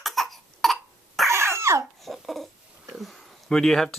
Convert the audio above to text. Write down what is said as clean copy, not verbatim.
What do you have to